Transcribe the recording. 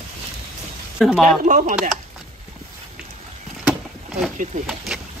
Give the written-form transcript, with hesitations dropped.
什么？两个毛放的，我去看一下。